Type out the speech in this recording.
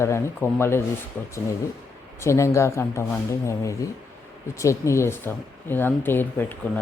అని కొమ్మలే తీసుకొచ్చినది. చినంగాకు అంటామండి మేము. ఇది చట్నీ చేస్తాం. ఇదంతా ఏరి పెట్టుకున్నారు.